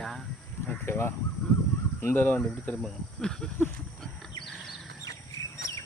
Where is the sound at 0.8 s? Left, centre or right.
Left.